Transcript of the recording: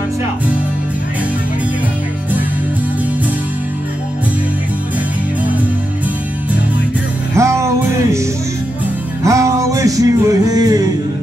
How I wish you were here.